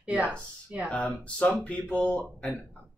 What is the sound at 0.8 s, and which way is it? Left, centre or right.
Speech, centre.